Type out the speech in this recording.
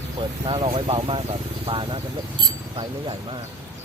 เปิดหน้าลองไว้เบามากแบบปลาน่าจะไม่ไซส์ไม่ใหญ่มาก